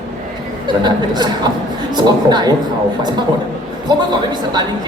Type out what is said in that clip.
นะฮะ หัวเข่าไปหมด เพราะเมื่อก่อนไม่มี stunt จ